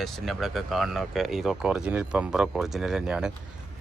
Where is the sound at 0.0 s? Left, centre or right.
Centre.